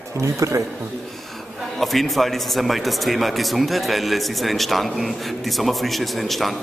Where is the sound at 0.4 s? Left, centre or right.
Right.